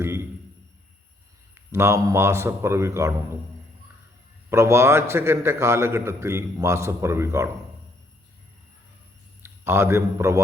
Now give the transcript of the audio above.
നാം മാസപ്പിറവി കാണുന്നു. പ്രവാചകന്റെ കാലഘട്ടത്തിൽ മാസപ്പിറവി കാണുന്നു. ആദ്യം.